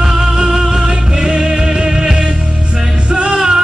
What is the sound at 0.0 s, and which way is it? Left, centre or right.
Music, centre.